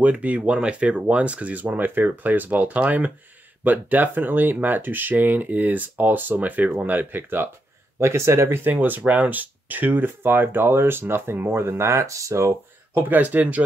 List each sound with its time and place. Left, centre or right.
0.0 s speech: centre; by 12.5 s right
12.9 s speech: right